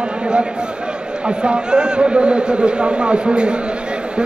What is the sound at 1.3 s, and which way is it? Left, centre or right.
A man's voice, right.